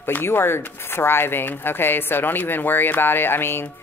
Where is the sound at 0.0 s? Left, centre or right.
Left.